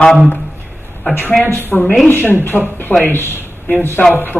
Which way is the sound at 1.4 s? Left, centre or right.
Left.